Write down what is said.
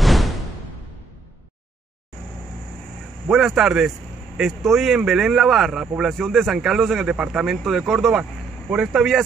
Buenas tardes, estoy en Belén La Barra, población de San Carlos en el departamento de Córdoba. Por esta vía